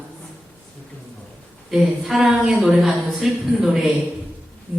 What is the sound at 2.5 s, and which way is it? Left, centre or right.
Speech, centre.